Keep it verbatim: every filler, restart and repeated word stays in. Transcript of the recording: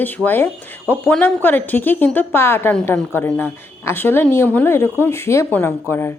শোয়ায়ে ও প্রণাম করে ঠিকই, কিন্তু পা টান টান করে না। আসলে নিয়ম হলো এরকম শুয়ে প্রণাম করার।